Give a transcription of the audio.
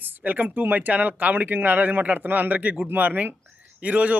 Welcome to my channel comedy king Nagaraju మాట్లాడుతున్నాను. అందరికీ good morning. ఈరోజు.